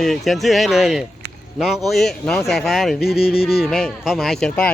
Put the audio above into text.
เขียนชื่อให้เลย น้องโอเอะน้องสายฟ้านี่ดีดีดีดีไม่ความหมายเขียนป้าย